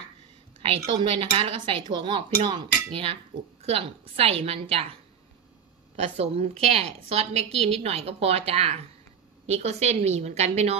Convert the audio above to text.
ไข่ต้มด้วยนะคะ แล้วก็ใส่ถั่วงอกพี่น้องนี่นะเครื่องไส้มันจ้ะ ผสมแค่ซอสแม็กกี้นิดหน่อยก็พอจ้า นี่ก็เส้นหมี่เหมือนกันพี่น้อง